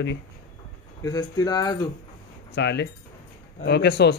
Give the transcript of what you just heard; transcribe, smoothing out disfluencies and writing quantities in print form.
ये सस्ती लाया तू। साले। ओके, 100।